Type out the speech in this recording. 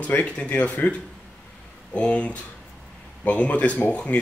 Zweck, den die erfüllt. Und warum wir das machen,